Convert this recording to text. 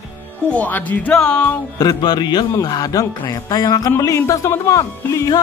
Wadidaw, Red Burial menghadang kereta yang akan melintas teman-teman. Lihat.